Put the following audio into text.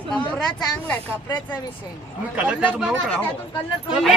कपडा चांगला आहे, कपड्याचा विषय नाही. तुम्ही कलर त्यातून करा, हो. त्यातून कलर.